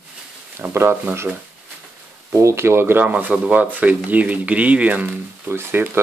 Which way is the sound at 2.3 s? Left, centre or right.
Right.